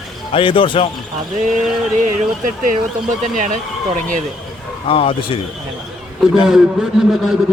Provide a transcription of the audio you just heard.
ആ, ഏത് വർഷം? അത് ഒരു 78 79 തന്നെയാണ് തുടങ്ങിയത്. ആ, അത് ശരി. അങ്ങനെ.